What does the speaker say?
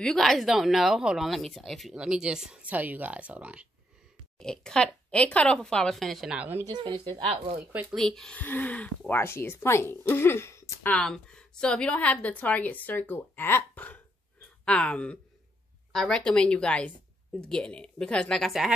If you guys don't know, hold on, let me just tell you guys, hold on. It cut off before I was finishing out. Let me just finish this out really quickly while she is playing. So if you don't have the Target Circle app, I recommend you guys getting it because, like I said, I